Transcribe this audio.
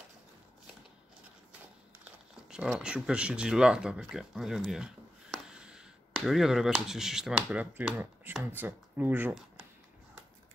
Sarà super sigillata perché, voglio dire, in teoria dovrebbe esserci il sistema per aprirlo senza l'uso.